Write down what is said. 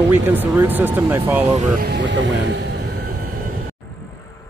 Weakens the root system, they fall over with the wind.